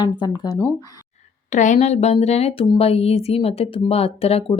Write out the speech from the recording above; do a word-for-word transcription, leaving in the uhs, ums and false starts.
ತನಕನೂ. ಟ್ರೈನಲ್ಲಿ ಬಂದ್ರೇ ತುಂಬ ಈಸಿ ಮತ್ತು ತುಂಬ ಹತ್ತಿರ ಕೂಡ.